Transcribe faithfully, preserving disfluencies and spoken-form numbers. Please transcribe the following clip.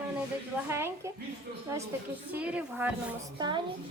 Вони йдуть легенькі, ось такі сірі, в гарному стані.